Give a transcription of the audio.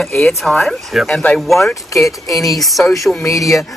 Airtime, and they won't get any social media.